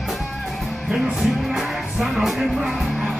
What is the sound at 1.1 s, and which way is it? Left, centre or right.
Music, centre.